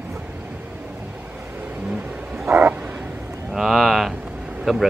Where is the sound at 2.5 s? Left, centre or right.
Right.